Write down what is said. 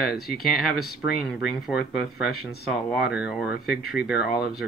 You can't have a spring bring forth both fresh and salt water, or a fig tree bear olives or